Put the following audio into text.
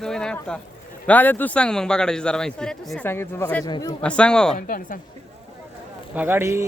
राजा, तूच सांग मग बगाडाची जरा माहिती. सांगितलं बघायची माहिती. हा, सांग बाबा. बगाड ही.